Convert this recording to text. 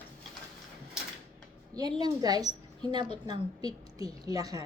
Yan lang guys, hinabot ng 50 lahat.